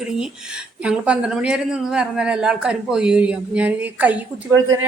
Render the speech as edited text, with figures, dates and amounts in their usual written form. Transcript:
തുടങ്ങി. ഞങ്ങൾ 12 മണി വരെ നിന്ന് വേറെ നേരം എല്ലാ ആൾക്കാരും പോയി കഴിയും. അപ്പം ഞാൻ ഈ കൈ കുത്തി പഴുത്തതിന്.